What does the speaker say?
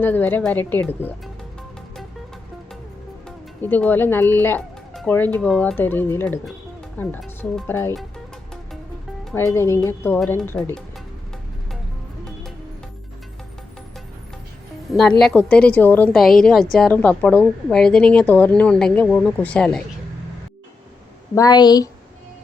വരെ വരട്ടിയെടുക്കുക. ഇതുപോലെ നല്ല കുഴഞ്ഞു പോകാത്ത രീതിയിലെടുക്കണം. കണ്ട, സൂപ്പറായി വഴുതനങ്ങ തോരൻ റെഡി. നല്ല കുത്തരി ചോറും തൈരും അച്ചാറും പപ്പടവും വഴുതനങ്ങ തോരനും ഉണ്ടെങ്കിൽ ഊണ് കുശാലായി. ബൈ.